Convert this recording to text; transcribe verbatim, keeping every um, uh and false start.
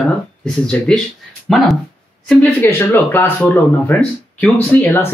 Channel. This is Jagadish. మనం సింప్లిఫికేషన్లో class ఫోర్లో ఉన్నాం ఫ్రెండ్స్. క్యూబ్స్ని ఎలా